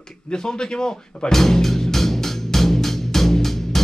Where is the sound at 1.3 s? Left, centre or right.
Centre.